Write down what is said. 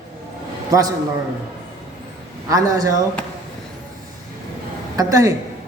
Fast and learn. Ana siya oh. Kantahi.